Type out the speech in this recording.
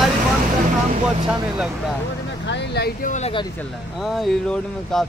गाड़ी बंद करना हमको अच्छा नहीं लगता है। रोड में खाली लाइटें वाला गाड़ी चल रहा है। हाँ, ये रोड में काफी।